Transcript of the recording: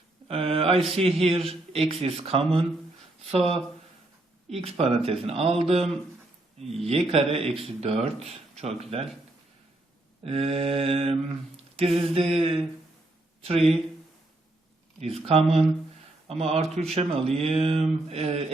I see here x is common. So x parantezini aldım. Y kare eksi 4. Çok güzel. This is the 3 is common. Ama artı 3'e mi alayım?